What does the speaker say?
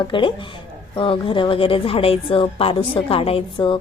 कडे घरं वगैरे झाडायचं, पारुसं काढायचं.